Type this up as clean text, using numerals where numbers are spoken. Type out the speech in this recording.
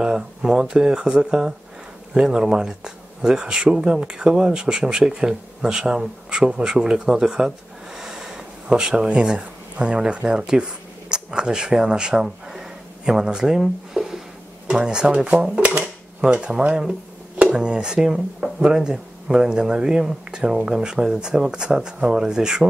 מאוד חזקה לנורמלית. זה חשוב גם, כי חבל, 30 שקל נשם שוב ושוב לקנות אחד, לא שווה. הנה, אני הולך להרכיב אחרי שפיעה נשם עם הנוזלים. מה אני שם לי פה? לא את המים, אני אשים ברנדי, ברנדי ענבים, תראו, גם יש לו איזה צבע קצת, עבר איזה.